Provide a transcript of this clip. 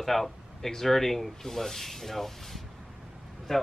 Without exerting too much, you know, without.